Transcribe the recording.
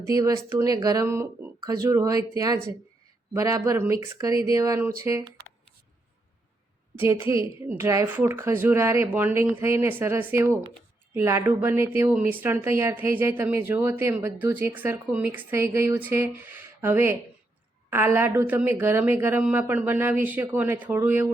બધી વસ્તુને ગરમ ખજૂર હોય ત્યાં જ બરાબર મિક્સ કરી દેવાનું છે, જેથી ડ્રાયફ્રૂટ ખજૂર હારે બોન્ડિંગ થઈને સરસ એવું લાડુ બને તેવું મિશ્રણ તૈયાર થઈ જાય. તમે જુઓ તેમ બધું જ એકસરખું મિક્સ થઈ ગયું છે. હવે આ લાડુ તમે ગરમે ગરમમાં પણ બનાવી શકો અને થોડું એવું.